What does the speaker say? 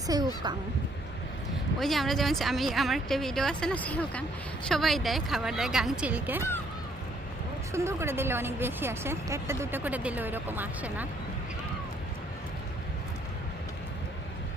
সেউকাং। ওই যে আমরা যেমন আমার একটা ভিডিও আছে না সেউকাং, সবাই দেয় খাবার দেয় গাংচিলকে, সুন্দর করে দিলে অনেক বেশি আসে, একটা দুটো করে দিলে ওই রকম আসে না।